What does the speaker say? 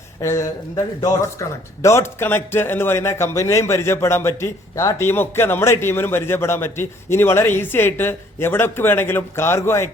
എന്താണ് dots connect. Dots connect എന്ന് പറയുന്ന കമ്പനിയെയും പരിചയപ്പെടാൻ പറ്റി. ആ ടീമൊക്കെ നമ്മുടെ ടീമിനും പരിചയപ്പെടാൻ പറ്റി. ഇനി വളരെ ഈസി ആയിട്ട് എവിടേക്ക് വേണമെങ്കിലും കാർഗോ.